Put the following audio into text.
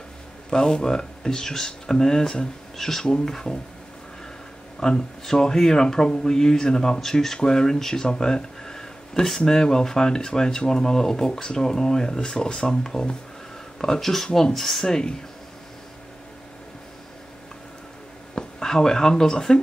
Velvet is just amazing. It's just wonderful. And so here I'm probably using about 2 square inches of it. This may well find its way into one of my little books, I don't know yet, this little sample. But I just want to see how it handles. I think